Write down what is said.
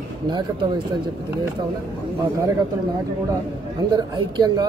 నాయకత్వం వహిస్తామని చెప్పి తెలియజేస్తా ఉన్నా. మా కార్యకర్తలు, నాయకులు కూడా అందరూ ఐక్యంగా.